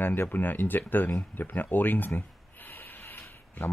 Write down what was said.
Dia punya injector ni, dia punya O-rings ni. Lama.